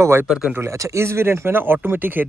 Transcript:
Wiper control है। अच्छा, इस वेरिएंट में ना ऑटोमेटिक हेड।